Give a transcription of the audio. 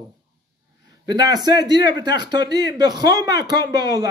ונעשה דירה בתחתונים בכל מקום בעולם.